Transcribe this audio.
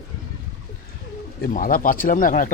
এই মাদা পাচ্ছিলাম না, এখন একটা।